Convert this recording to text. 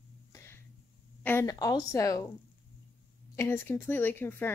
And also, it has completely confirmed.